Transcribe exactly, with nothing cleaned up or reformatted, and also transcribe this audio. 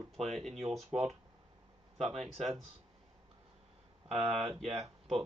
Player in your squad. If that makes sense. Uh, yeah, but.